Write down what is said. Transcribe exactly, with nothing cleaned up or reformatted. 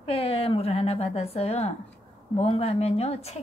택배물을 하나 받았어요. 뭔가 하면요, 책.